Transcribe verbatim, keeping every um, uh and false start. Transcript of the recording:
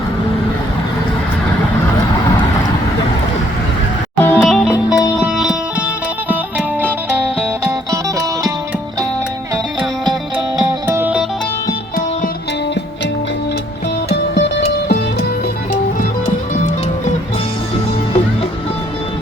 (no speech)